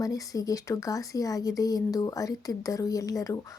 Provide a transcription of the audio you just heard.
ಮನಸ್ಸಿಗೆಷ್ಟು ಘಾಸಿಯಾಗಿದೆ ಎಂದು ಅರಿತಿದ್ದರು ಎಲ್ಲರೂ.